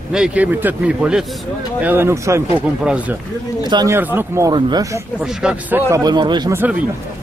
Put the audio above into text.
Ne i kemi 8000 policë edhe nuk çajmë kokën për asgjë. Këta njerëz nuk marrin vesh për shkak se këta bëjnë marrëveshje me Serbinë.